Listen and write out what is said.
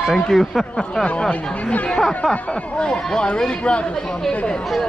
Thank you. Oh, well, I already grabbed it, so I'm taking it.